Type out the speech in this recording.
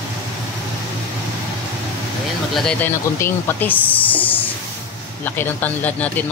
Ayan, maglagay tayo ng kunting patis. Laki ng tanlad natin.